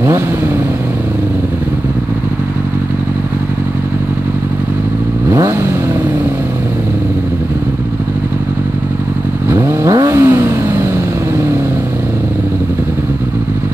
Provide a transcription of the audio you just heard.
(no speech)